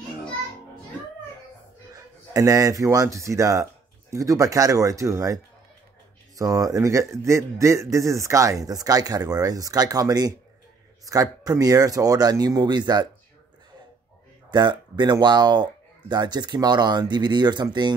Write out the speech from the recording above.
And then if you want to see the, you can do by category too, right? So let me get, this is the Sky category, right? So Sky Comedy, Sky Premiere, so all the new movies that been a while, that just came out on DVD or something.